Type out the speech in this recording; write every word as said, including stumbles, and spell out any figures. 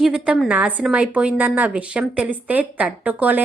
జీవితం నాశనమైపోయిందన్న విషయం తెలిస్తే తట్టుకోలే.